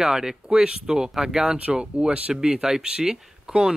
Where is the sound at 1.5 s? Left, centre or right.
Right.